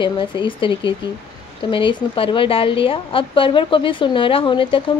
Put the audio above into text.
Famous है इस तरीके की। तो मैंने इसमें परवल डाल दिया। अब परवल को भी सुनहरा होने तक हम